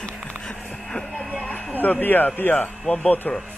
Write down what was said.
So beer, one bottle.